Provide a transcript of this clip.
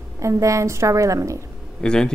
And then strawberry lemonade. Is there anything